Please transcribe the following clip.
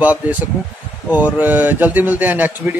जवाब दे सकूं। और जल्दी मिलते हैं नेक्स्ट वीडियो।